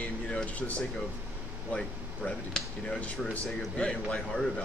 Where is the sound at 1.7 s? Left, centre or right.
Centre.